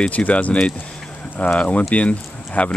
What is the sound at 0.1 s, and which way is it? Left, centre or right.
Speech, left.